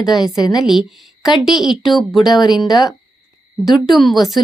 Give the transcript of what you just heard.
ಹೆಸರಿನಲ್ಲಿ ಕಡ್ಡಿ ಇಟ್ಟು ಬಡವರಿಂದ ದುಡ್ಡು ವಸೂಲಿ.